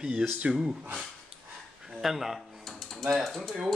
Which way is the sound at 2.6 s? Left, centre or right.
Centre.